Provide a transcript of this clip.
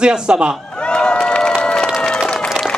康様。